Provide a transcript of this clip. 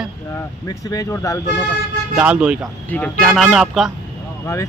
Mix veg और दाल दोनों का। दाल दो ही का, ठीक है। क्या नाम है आपका? भावेश।